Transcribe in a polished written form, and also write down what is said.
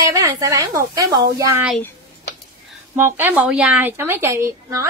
Bé Hằng sẽ bán một cái bộ dài. Một cái bộ dài cho mấy chị. Nó.